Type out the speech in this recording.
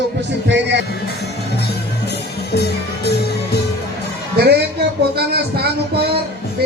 ઉપસ્થિત થઈ રહ્યા. દરેક પોતાના સ્થાન ઉપર.